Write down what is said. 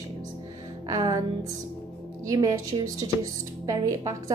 And you may choose to just bury it back.